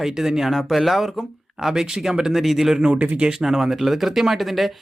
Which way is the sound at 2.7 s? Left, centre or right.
Centre.